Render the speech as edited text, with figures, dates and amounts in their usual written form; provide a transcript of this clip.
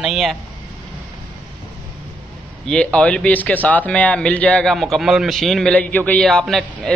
नहीं है। ये ऑयल भी इसके साथ में है, मिल जाएगा, मुकम्मल मशीन मिलेगी, क्योंकि ये आपने।